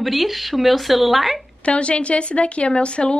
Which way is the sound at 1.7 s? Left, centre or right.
Left.